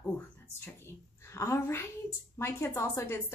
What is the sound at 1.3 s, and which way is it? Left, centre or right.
Speech, left.